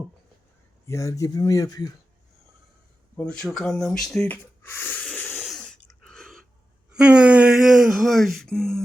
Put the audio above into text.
Yer gibi mi yapıyor? Bunu çok anlamış değilim.